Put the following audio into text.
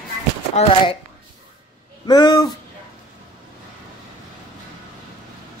All right. Move.